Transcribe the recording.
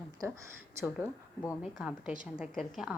చూడు భూమి కాంపిటీషన్ దగ్గరికి.